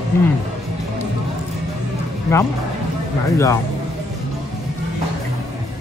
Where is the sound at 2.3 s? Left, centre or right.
Centre.